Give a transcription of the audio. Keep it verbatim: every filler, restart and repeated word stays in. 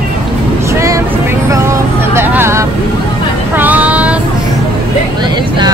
Shrimp, spring rolls, and they have prawns. What is that?